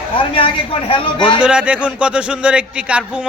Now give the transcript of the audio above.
বন্ধুরা দেখুন কত সুন্দর একটি কার্পু।